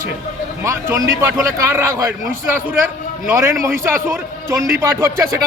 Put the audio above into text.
মা চণ্ডীপাঠ হলে কার রাগ হয়? মহিষাসুরের। নরেন মহিষাসুর চণ্ডীপাঠ হচ্ছে, সেটা।